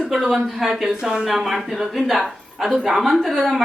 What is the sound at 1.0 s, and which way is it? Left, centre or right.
Speech, centre.